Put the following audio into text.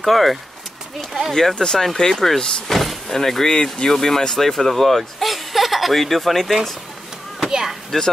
Car? Because you have to sign papers and agree you will be my slave for the vlogs. Will you do funny things? Yeah. Do something.